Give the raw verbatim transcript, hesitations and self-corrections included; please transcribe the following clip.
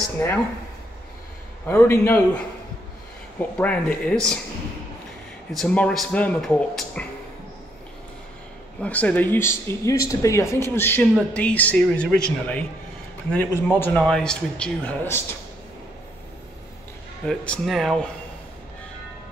Now, I already know what brand it is. It's a Morris Vermaport. Like I say, they used, it used to be, I think it was Schindler D series originally, and then it was modernised with Dewhurst. But now